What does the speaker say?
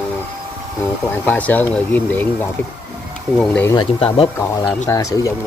Các bạn pha sơn rồi ghim điện vào cái nguồn điện là chúng ta bóp cò là chúng ta sử dụng.